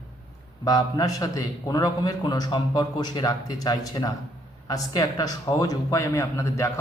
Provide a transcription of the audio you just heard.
বা আপনার সাথে কোনো রকমের কোনো সম্পর্ক সে রাখতে চাইছে না। আজকে একটা সহজ উপায় আমি আপনাদের দেখাবো।